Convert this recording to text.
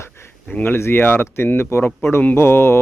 ഞങ്ങൾ സിയാറത്തിന് പുറപ്പെടുമ്പോൾ.